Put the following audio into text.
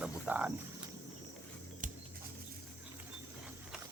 Rebutan.